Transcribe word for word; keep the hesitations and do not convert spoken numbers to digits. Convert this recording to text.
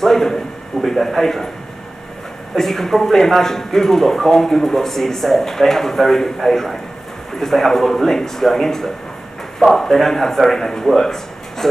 Display them in will be their PageRank. As you can probably imagine, google dot com, google dot c Z, they have a very good PageRank because they have a lot of links going into them. But they don't have very many words. So